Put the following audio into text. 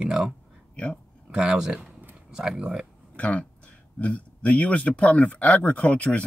You know? Yep. Okay, that was it. So I can go ahead. The U.S. Department of Agriculture is